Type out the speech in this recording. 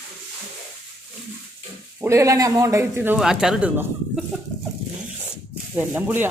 പുളികളാണെങ്കിൽ അമ്മ ഉണ്ടാക്കി തിന്നു, അച്ചാറിട്ട് തിന്നോ. ഇതെല്ലാം പുളിയാ.